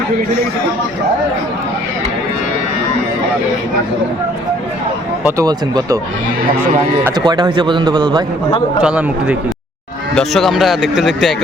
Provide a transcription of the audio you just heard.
কত বলছেন, কত? আচ্ছা, কয়টা হয়েছে পর্যন্ত বল ভাই? চল মুখটা দেখি। দর্শক, আমরা দেখতে দেখতে।